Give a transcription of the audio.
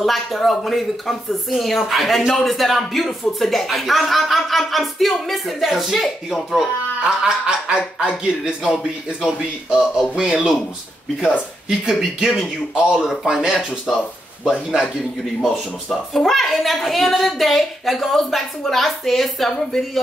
Lack thereof when it even comes to seeing him and notice that I'm beautiful today. I'm still missing that shit. He gonna throw. I get it. It's gonna be a win-lose because he could be giving you all of the financial stuff, but he not giving you the emotional stuff. Right, and at the end of the day, that goes back to what I said several videos.